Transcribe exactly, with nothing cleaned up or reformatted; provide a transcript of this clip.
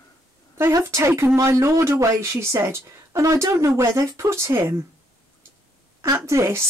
"They have taken my Lord away," she said, "and I don't know where they've put him." At this,